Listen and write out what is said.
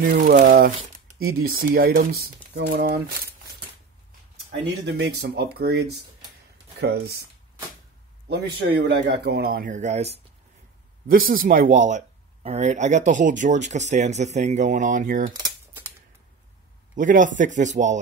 New EDC items going on. I needed to make some upgrades because let me show you what I got going on here, guys. This is my wallet. All right, I got the whole George Costanza thing going on here. Look at how thick this wallet.